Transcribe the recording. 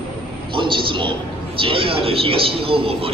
本日も JR 東日本をご